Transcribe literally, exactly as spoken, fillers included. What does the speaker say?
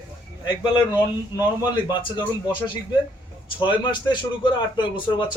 একবেলা নর্মালি বাচ্চা যখন বসা শিখবে, ছয় মাস থেকে শুরু করে আট নয় বছর বাচ্চা।